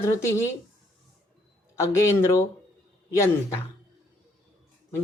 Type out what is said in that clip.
धृती ही अगेंद्रो यंता.